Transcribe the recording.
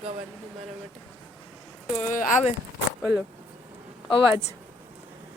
ગાવાનું છે મારા માટે. તો આવે બોલો અવાજ.